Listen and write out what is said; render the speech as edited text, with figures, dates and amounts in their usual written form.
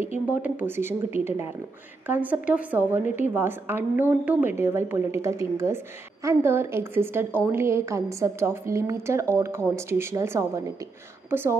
Important position കിട്ടിയിട്ടുണ്ടായിരുന്നു. Concept of sovereignty was unknown to medieval political thinkers and there existed only a concept of limited or constitutional sovereignty. അപ്പോൾ